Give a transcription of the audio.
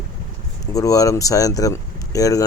గురువారం సాయంత్రం 7.